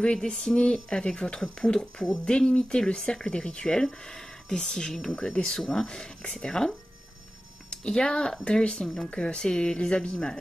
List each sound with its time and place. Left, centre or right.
0.0 s speech: left
8.8 s speech: centre
9.1 s speech: left